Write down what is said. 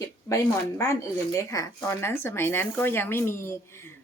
ก็บใบหม่อนบ้านอื่นเลยค่ะ ตอนนั้นสมัยนั้นก็ยังไม่มี